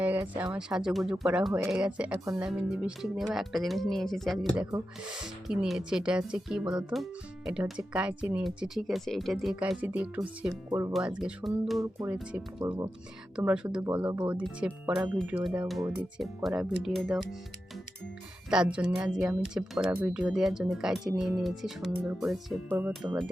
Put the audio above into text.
হয়ে গেছে, আমার সাজুগুজু করা হয়ে গেছে। এখন আমি লিপস্টিক নেবো। একটা জিনিস নিয়ে এসেছি আজকে, দেখো কি নিয়েছি। এটা হচ্ছে কি বলতো, এটা হচ্ছে কাঁচি নিয়েছি, ঠিক আছে। এটা দিয়ে কাঁচি দিয়ে একটু শেপ করব আজকে, সুন্দর করে শেপ করব। তোমরা শুধু বলো বৌদি শেপ করা ভিডিও দাও, বৌদি শেপ করা ভিডিও দাও। তার জন্য আজকে আমি শেপ করা ভিডিও দেওয়ার জন্য কাঁচি নিয়ে নিয়েছি, সুন্দর করে শেপ করবো। তোমরা।